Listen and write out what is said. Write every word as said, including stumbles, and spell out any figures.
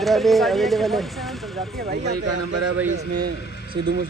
Available है। चल जाती है भाई। का नंबर है भाई इसमें सिद्धू।